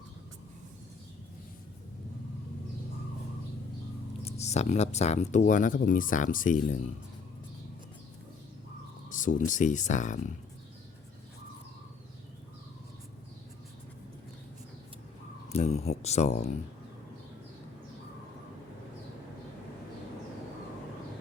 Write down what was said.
สำหรับ 3 ตัวนะครับผมมี 341 043 162